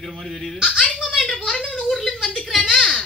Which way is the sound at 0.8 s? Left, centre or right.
Left.